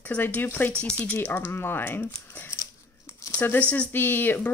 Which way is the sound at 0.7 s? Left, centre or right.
Centre.